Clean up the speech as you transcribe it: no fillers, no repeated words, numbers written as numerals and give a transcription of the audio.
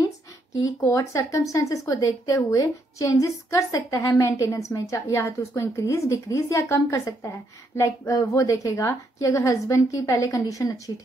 कि court circumstances को देखते हुए चेंजेस कर सकता है मेंटेनेंस में, या तो उसको इंक्रीज, डिक्रीज या कम कर सकता है। लाइक वो देखेगा कि अगर हस्बैंड की पहले कंडीशन अच्छी थी।